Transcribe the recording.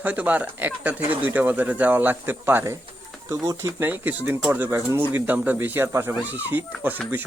হয়তো বা আর একটা থেকে দুইটা বাজারে যাওয়া লাগতে পারে, তবুও ঠিক নাই, কিছুদিন পর যাবো। এখন মুরগির দামটা বেশি, আর পাশাপাশি শীত, অসুখ বিসুখ।